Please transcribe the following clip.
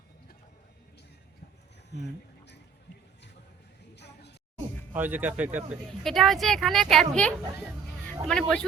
হুম। ওই যে cafe, cafe. এটা হচ্ছে এখানে ক্যাফে, মানে প্রচুর।